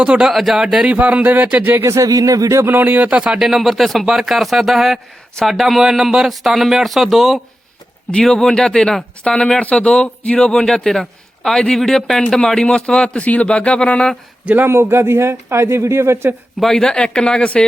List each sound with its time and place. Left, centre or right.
0.3 s speech: centre
0.9 s speech: right
1.2 s speech: right
1.8 s speech: right
2.6 s speech: right
3.1 s speech: right
3.4 s speech: centre
8.4 s speech: centre
14.7 s speech: right
16.7 s speech: centre